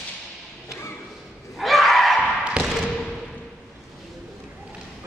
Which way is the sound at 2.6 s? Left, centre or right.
Centre.